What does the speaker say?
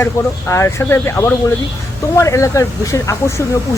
করো। আর সাথে সাথে আবারও বলে দিই, তোমার এলাকার বিশেষ আকর্ষণীয়।